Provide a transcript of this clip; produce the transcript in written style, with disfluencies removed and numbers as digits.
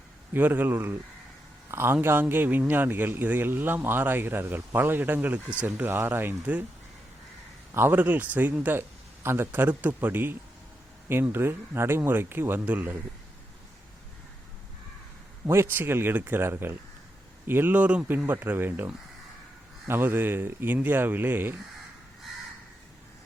இவர்களுள் ஆங்காங்கே விஞ்ஞானிகள் இதையெல்லாம் ஆராய்கிறார்கள். பல இடங்களுக்கு சென்று ஆராய்ந்து அவர்கள் செய்த அந்த கருத்துப்படி இன்று நடைமுறைக்கு வந்துள்ளது. முயற்சிகள் எடுக்கிறார்கள். எல்லோரும் பின்பற்ற வேண்டும். நமது இந்தியாவிலே.